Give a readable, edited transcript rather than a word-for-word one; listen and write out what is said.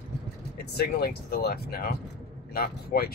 It's signaling to the left now. Not quite.